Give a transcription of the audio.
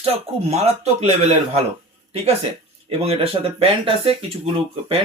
খুব মারাত্মক লেভেলের ভালো, ঠিক আছে? এবং এটার সাথে প্যান্ট আছে, কিছুগুলো প্যান্ট।